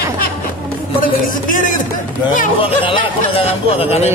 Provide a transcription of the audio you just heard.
Pada bikin sendiri gitu. Dagangan gua kagak laku, dagangan gua kagak ada yang.